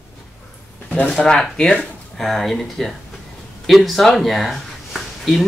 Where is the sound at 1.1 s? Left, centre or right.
Centre.